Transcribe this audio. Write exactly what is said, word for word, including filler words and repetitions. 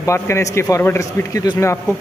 बात करें इसकी फॉरवर्ड स्पीड की तो इसमें आपको।